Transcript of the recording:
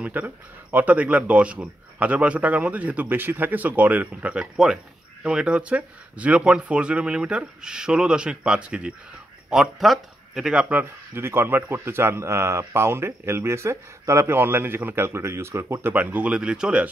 মিটারের, অর্থাৎ এগুলার 10 গুণ। 1200 টাকার মধ্যে যেহেতু বেশি থাকে, সো গড়ে এরকম টাকায় পড়ে। এবং এটা হচ্ছে 0.40 মিলিমিটার, 16.5 কেজি। অর্থাৎ এটাকে আপনার যদি কনভার্ট করতে চান পাউন্ডে, এলবিএসে, তাহলে আপনি অনলাইনে যে কোনো ক্যালকুলেটর ইউজ করে করতে পারেন, গুগলে দিলে চলে আসবে।